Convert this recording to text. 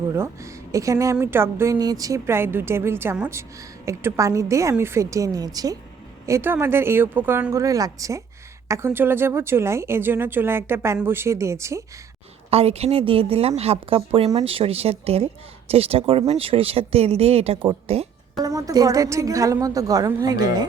গুঁড়ো। এখানে আমি টক দই নিয়েছি প্রায় 2 টেবিল চামচ। একটু পানি দিয়ে আমি ফেটিয়ে নিয়েছি। এই তো আমাদের এই উপকরণগুলোই লাগছে। এখন চলে যাব চুলায়। এর জন্য চুলায় একটা প্যান বসিয়ে দিয়েছি। আর এখানে দিয়ে দিলাম হাফ কাপ পরিমাণ সরিষার তেল। চেষ্টা করবেন সরিষার তেল দিয়ে এটা করতে। তেলটা ঠিক ভালো মতো গরম হয়ে গেলে।